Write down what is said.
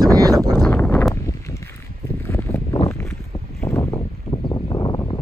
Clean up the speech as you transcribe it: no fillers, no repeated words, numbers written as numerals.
También hay en la puerta.